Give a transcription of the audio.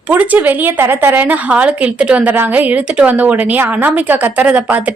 புடிச்சு வெளியே தர தரன்னு ஹாலுக்கு இழுத்துட்டு வந்துடுறாங்க. இழுத்துட்டு வந்த உடனே அனாமிகா கத்துறதை பார்த்துட்டு.